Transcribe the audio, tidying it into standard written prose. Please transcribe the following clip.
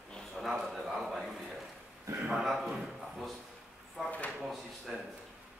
Națională de la Alba Iulia, Banatul a fost foarte consistent.